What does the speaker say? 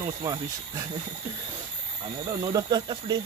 No small fish. And I don't know, that's the.